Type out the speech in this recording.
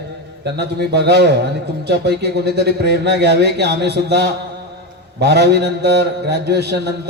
त्यांना तुम्ही बघावं आणि तुमच्यापैकी कोणीतरी प्रेरणा घ्यावी की आम्ही सुद्धा 12वी नंतर, ग्रॅज्युएशन नंतर.